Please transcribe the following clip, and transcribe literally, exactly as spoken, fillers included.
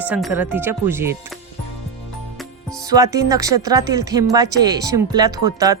संक्रांतीच्या पूजेत. स्वाती नक्षत्रातील थेंबाचे शिंपल्यात होतात.